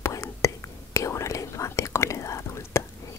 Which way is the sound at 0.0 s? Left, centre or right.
Left.